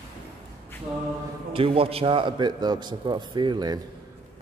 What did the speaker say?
Do watch out a bit though, because I've got a feeling.